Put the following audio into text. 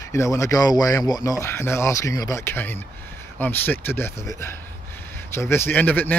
You know, when I go away and whatnot, and they're asking about Kane. I'm sick to death of it. So this is the end of it now.